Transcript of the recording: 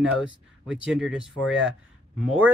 With gender dysphoria more